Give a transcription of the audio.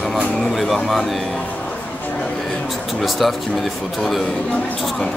Vraiment nous les barman et tout le staff qui met des photos de tout ce qu'on